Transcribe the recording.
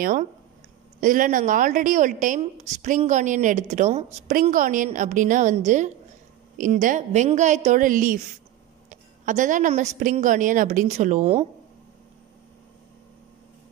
இதில் நாங்கள் ஆல்ரெடி ஒரு time spring onion எடுத்துட்டோம். ஸ்ப்ரிங் ஆனியன் அப்படின்னா வந்து இந்த வெங்காயத்தோட லீஃப், அதை தான் நம்ம ஸ்ப்ரிங் ஆனியன் அப்படின்னு சொல்லுவோம்.